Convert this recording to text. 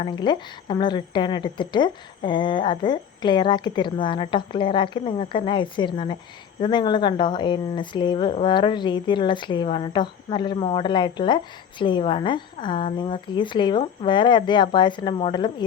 ആണെങ്കിൽ നമ്മൾ റിട്ടേൺ എടുത്തിട്ട് അത് ക്ലിയറാക്കി തരുന്നതാണ് കേട്ടോ. ക്ലിയറാക്കി നിങ്ങൾക്ക് തന്നെ അയച്ചു തരുന്നതാണ്. ഇത് നിങ്ങൾ കണ്ടോ, പിന്നെ സ്ലീവ് വേറൊരു രീതിയിലുള്ള സ്ലീവാണ് കേട്ടോ. നല്ലൊരു മോഡലായിട്ടുള്ള സ്ലീവാണ്. നിങ്ങൾക്ക് ഈ സ്ലീവും വേറെ അതേ അബായസിന്റെ മോഡലും ഈ